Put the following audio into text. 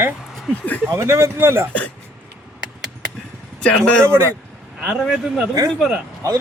അവന്റെ മേത്തുന്നല്ല. ചേട്ടന്റെ. ആരുടെ മേത്തുനിന്ന്? അതും കൂടി പറ. അത്.